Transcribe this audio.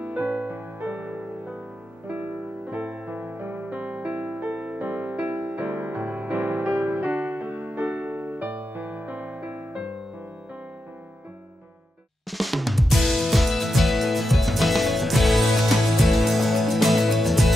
(no speech)